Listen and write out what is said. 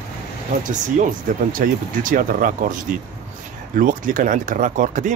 ها انت سيونس دابا انت بدلتي هذا ال raccord جديد. الوقت اللي كان عندك ال raccord قديم.